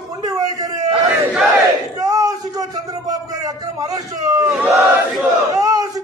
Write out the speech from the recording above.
ఉండి వైఖరి, సిగ్గో చంద్రబాబు గారి అక్రమ అరెస్టు.